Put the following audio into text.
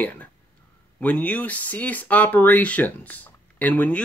When you cease operations and when you